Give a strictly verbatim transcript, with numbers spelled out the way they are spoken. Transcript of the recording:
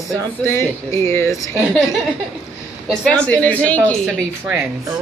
Something is hinky. Especially if you're supposed to be friends.